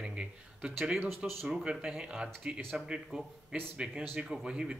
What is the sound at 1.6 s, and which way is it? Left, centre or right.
Speech, centre.